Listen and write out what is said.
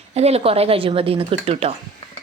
അതിൽ കുറേ കഴിയുമ്പോൾ ഇതിൽ നിന്ന് കിട്ടും കേട്ടോ.